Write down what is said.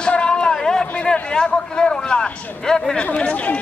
एक मिनट यहाँको क्लियर हुन्ला, एक मिनट।